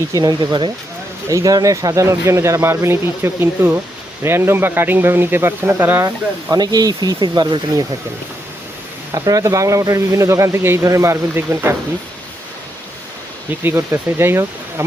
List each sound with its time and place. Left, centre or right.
0.1 s speech: right
1.3 s speech: right
6.0 s speech: right
6.6 s speech: right
9.1 s speech: right
13.7 s speech: right